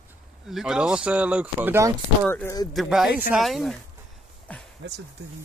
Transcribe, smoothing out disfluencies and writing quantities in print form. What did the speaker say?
Lucas, Oh, dat was een leuke foto. Bedankt voor erbij zijn. Met z'n drie.